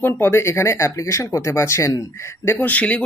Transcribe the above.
কোন পদে এখানে অ্যাপ্লিকেশন করতে পারছেন। দেখুন, শিলিগুড়ি।